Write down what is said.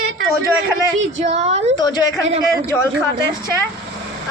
তোজো এখানে জল। তোজো এখান থেকে জল খাওয়াতে এসছে।